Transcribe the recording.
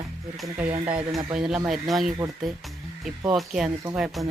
ഇവർക്കിന് കഴിയാണ്ടായതെന്ന്. അപ്പോൾ ഇതിനുള്ള മരുന്ന് വാങ്ങി കൊടുത്ത് ഇപ്പോൾ ഓക്കെയാണ്, ഇപ്പം കുഴപ്പമൊന്നുമില്ല.